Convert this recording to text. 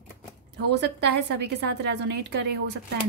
हो सकता है सभी के साथ रेजोनेट करे, हो सकता है।